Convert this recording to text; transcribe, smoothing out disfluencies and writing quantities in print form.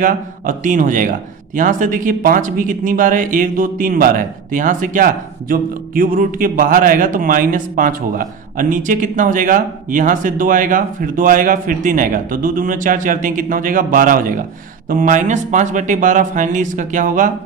और 3 हो जाएगा। तो यहाँ से देखिए 5 भी कितनी बार है, 1 2 3 बार है, तो यहाँ से क्या जो क्यूब रूट के बाहर आएगा तो -5 होगा, और नीचे कितना हो जाएगा, यहाँ से 2 आएगा, फिर 2 आएगा, फिर 3 आएगा, तो 2 दूना 4, 4 3 कितना हो जाएगा, 12 हो जाएगा। तो -5/12 फाइनली इसका क्या होगा,